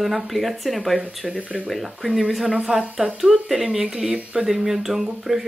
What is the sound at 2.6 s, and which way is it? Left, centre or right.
Speech, centre.